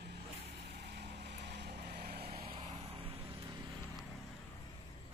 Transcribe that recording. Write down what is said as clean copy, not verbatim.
(no speech)